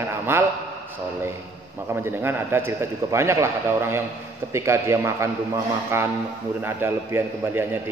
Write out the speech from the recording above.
Amal soleh. Maka menjenengan ada cerita juga banyak lah, ada orang yang ketika dia makan rumah makan, kemudian ada lebihan kembaliannya.